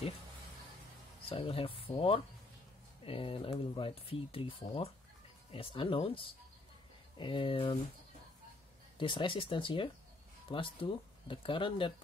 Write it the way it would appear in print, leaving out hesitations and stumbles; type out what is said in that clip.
So I will have 4, and I will write V34 as unknowns, and this resistance here plus 2, the current that